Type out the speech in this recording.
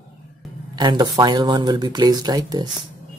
And the final one will be placed like this.